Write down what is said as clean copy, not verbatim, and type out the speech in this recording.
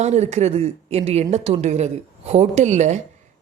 இருக்கிறது என்று எண்ண தோன்றுகிறது. ஹோட்டல்ல.